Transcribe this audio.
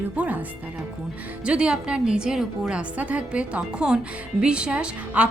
উপর আস্থা রাখুন। যদি আপনার নিজের উপর আস্থা থাকবে তখন বিশ্বাস।